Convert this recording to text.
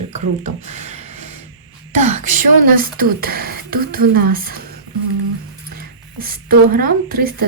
Круто. Так, що у нас тут? Тут у нас 100 грам.